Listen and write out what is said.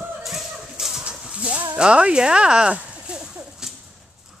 Yeah. Oh, yeah.